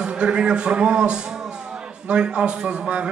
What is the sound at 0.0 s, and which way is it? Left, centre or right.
A man's voice, right.